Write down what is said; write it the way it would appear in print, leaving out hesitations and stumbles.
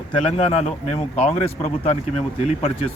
తెలంగాణలో మేము కాంగ్రెస్ ప్రభుత్వానికి మేము తెలియపరిచేస్తున్నాం.